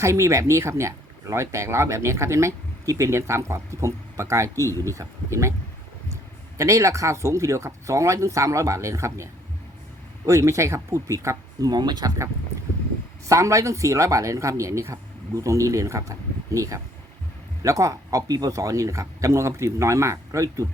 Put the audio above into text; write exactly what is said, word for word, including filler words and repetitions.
ใครมีแบบนี้ครับเนี่ยรอยแตกร้าวแบบนี้ครับเห็นไหมที่เป็นเหรียญสามขอบที่ผมปากกาจี้อยู่นี่ครับเห็นไหม จะได้ราคาสูงทีเดียวครับสองร้อยถึงสามร้อยบาทเลยนะครับเนี่ย เอ้ยไม่ใช่ครับพูดผิดครับมองไม่ชัดครับ สามร้อยถึงสี่ร้อยบาทเลยนะครับเนี่ยนี่ครับดูตรงนี้เลยนะครับท่านนี่ครับ แล้วก็เอาปีพศนี่นะครับจำนวนการผลิตน้อยมากร้อยจุด